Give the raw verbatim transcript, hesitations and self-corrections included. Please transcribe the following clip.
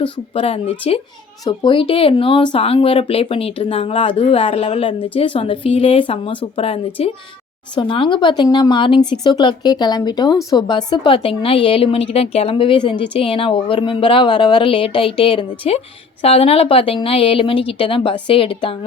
சூப்பராக இருந்துச்சு. ஸோ போயிட்டே இருந்தோம். சாங் வேறு ப்ளே பண்ணிகிட்டு இருந்தாங்களா, அதுவும் வேறு லெவலில் இருந்துச்சு. ஸோ அந்த ஃபீலே செம்ம சூப்பராக இருந்துச்சு. ஸோ நாங்கள் பார்த்தீங்கன்னா மார்னிங் சிக்ஸ் ஓ கிளாக்கே கிளம்பிட்டோம். ஸோ பஸ்ஸு பார்த்தீங்கன்னா ஏழு மணிக்கு தான் கிளம்பவே செஞ்சிச்சு. ஏன்னா ஒவ்வொரு மெம்பராக வர வர லேட் ஆகிட்டே இருந்துச்சு. ஸோ அதனால் பார்த்தீங்கன்னா ஏழு மணிக்கிட்ட தான் பஸ்ஸே எடுத்தாங்க.